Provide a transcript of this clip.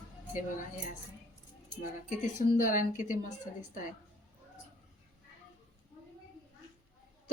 हे बघा, हे असं बघा किती सुंदर आणि किती मस्त दिसत आहे.